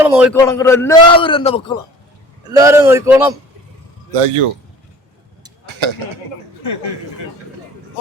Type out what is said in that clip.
നോക്കിക്കോണം കേട്ടോ. എല്ലാവരും എന്റെ മക്കളാ, എല്ലാവരും നോക്കിക്കോണം. Thank you.